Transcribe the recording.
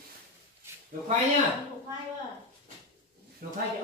Luộc khoai nhá. Luộc khoai. Luộc khoai.